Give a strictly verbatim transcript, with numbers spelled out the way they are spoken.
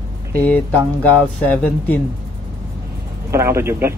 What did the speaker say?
Di tanggal tujuh belas. Tanggal tujuh belas.